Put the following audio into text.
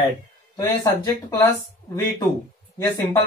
तो ये subject plus V2, ये सिंपल।